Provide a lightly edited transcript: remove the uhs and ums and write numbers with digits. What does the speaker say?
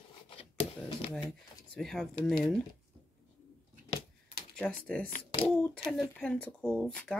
Put those away. So we have the Moon, Justice, oh, Ten of Pentacles,